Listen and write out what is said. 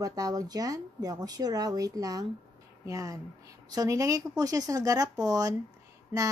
Ba tawag dyan? Di ako sure ah. Wait lang. Yan. So, nilagay ko po siya sa garapon na.